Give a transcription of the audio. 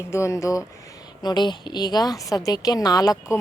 ಇದೊಂದು ನೋಡಿ, ಈಗ ಸದ್ಯಕ್ಕೆ 4.